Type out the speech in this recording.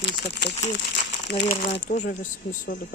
50 копеек. Наверное, тоже 800.